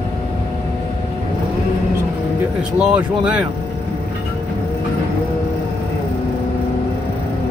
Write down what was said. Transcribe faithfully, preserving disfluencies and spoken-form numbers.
So I can get this large one out.